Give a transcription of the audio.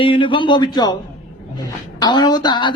Uniform পবিত্র। আমার মতো।